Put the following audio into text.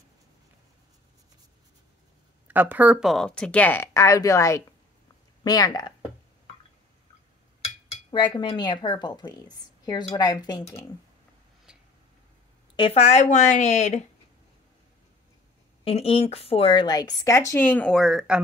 a purple to get, I would be like, Manda, recommend me a purple, please. Here's what I'm thinking. If I wanted an ink for like sketching or a